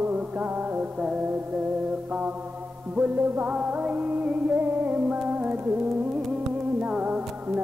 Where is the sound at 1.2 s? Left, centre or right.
Right.